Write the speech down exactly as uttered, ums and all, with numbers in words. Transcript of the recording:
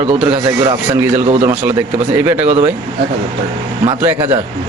কবুতর কাছে একবার আফসান গিজেল কবুতর মাশাআল্লাহ দেখতে পাচ্ছেন। এই পেয়ারটা কত ভাই? এক হাজার টাকা। মাত্র এক হাজার।